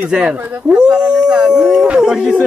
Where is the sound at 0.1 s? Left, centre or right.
Centre.